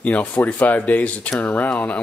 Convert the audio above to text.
45 days to turn around. I